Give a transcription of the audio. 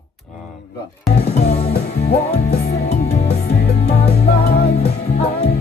Da. Want to sing this in my life.